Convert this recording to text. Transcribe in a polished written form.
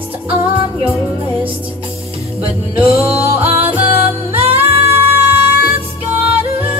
On your list, but no other man's gonna.